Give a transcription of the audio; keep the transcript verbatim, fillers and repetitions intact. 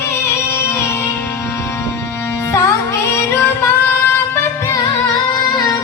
सांगे रुबाबत.